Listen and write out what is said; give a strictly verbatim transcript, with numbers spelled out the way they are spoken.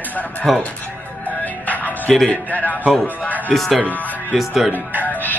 Ho. Get it. Ho. Get sturdy. Get sturdy.